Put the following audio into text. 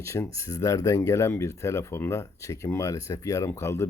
İçin sizlerden gelen bir telefonla çekim maalesef yarım kaldı.